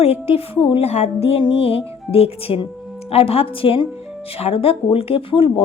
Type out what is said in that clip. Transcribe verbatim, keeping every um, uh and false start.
একটি ফুল হাত দিয়ে নিয়ে দেখছেন আর ভাবছেন, সারদা কলকে ফুল।